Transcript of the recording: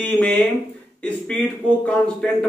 में स्पीड को कांस्टेंट।